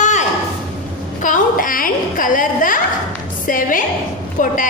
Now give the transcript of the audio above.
5. Count and color the 7 potatoes.